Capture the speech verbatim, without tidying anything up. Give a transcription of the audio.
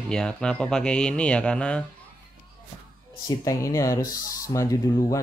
Ya, kenapa pakai ini ya? Karena si tank ini harus maju duluan.